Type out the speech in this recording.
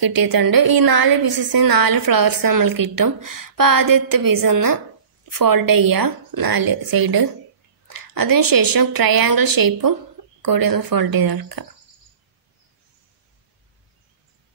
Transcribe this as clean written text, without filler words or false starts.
കിട്ടിയിട്ടുണ്ട്. ഈ 4 പീസസിന് 4 ഫ്ലവേഴ്സ് നമ്മൾ കിട്ടും. അപ്പോൾ ആദ്യത്തെ പീസ് ഒന്ന് ഫോൾഡ് ചെയ്യുക 4 സൈഡ്. അതിനുശേഷം ട്രയാങ്കിൾ ഷേപ്പും കൂടി ഒന്ന് ഫോൾഡ് ചെയ്ത് കൊടുക്കുക.